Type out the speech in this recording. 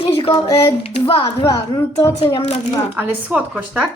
Go, dwa, no to oceniam na dwa. Ale słodkość, tak?